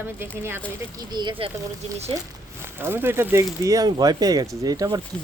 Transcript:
আমি দেখে নি আদৌ এটা কি দিয়ে গেছে এত বড় জিনিসে। আমি তো এটা দেখ দিয়ে আমি ভয় পেয়ে গেছি যে এটা আবার কি।